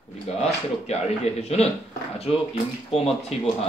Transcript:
우리가 새롭게 알게 해주는 아주 informative한.